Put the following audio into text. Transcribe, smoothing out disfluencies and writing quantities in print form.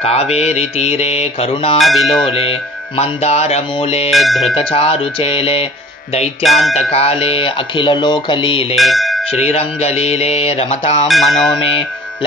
कावेरीतीरे करुणाविलोले मन्दारमूले धृतचारुचेले दैत्यान्तकाले अखिललोकलीले श्रीरङ्गलीले रमतां मनो मे।